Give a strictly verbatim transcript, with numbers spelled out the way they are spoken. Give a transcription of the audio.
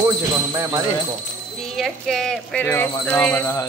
Puche, consomé de marisco. Sí, es que, pero sí, esto no, es... No,